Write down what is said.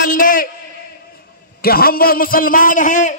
ले कि हम वो मुसलमान हैं।